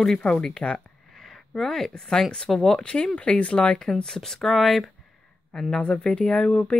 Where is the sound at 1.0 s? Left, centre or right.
Centre.